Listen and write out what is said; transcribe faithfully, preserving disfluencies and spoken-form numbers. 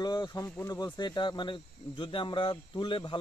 সম্পূর্ণ বলছে এটা মানে যদি আমরা তুলে ভালো।